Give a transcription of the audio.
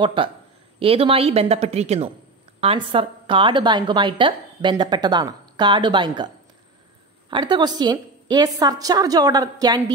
ഏതുമായി ബന്ധപ്പെട്ടിരിക്കുന്നു? Answer card ബാങ്കുമായിട്ട് ബന്ധപ്പെട്ടതാണ്, card bank. അടുത്ത question, a surcharge order can be